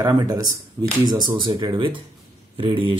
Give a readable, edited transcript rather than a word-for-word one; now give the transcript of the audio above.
Parameters which is associated with radiation.